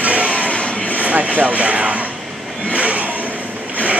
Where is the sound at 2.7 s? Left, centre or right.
Right.